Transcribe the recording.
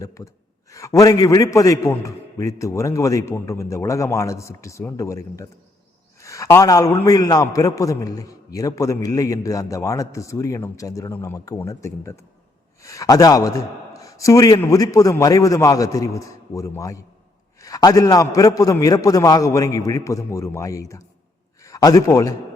இறப்பதும் உறங்கி விழிப்பதை போன்றும் விழித்து உறங்குவதை போன்றும் இந்த உலகமானது சுற்றி சுழன்று வருகின்றது. ஆனால் உண்மையில் நாம் பிறப்பதும் இல்லை, இறப்பதும் இல்லை என்று அந்த வானத்து சூரியனும் சந்திரனும் நமக்கு உணர்த்துகின்றது. அதாவது சூரியன் உதிப்பதும் மறைவதுமாக தெரிவது ஒரு மாயை. அதில் நாம் பிறப்பதும் இறப்பதுமாக உறங்கி விழிப்பதும் ஒரு மாயைதான். அதுபோல.